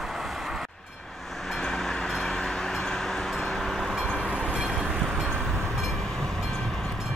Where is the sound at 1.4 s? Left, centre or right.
Centre.